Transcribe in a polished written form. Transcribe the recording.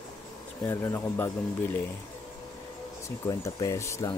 So, meron akong bagong bili. 50 pesos lang.